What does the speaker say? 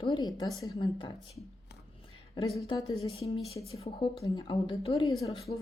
Та сегментації. Результати за 7 місяців: охоплення аудиторії зросло.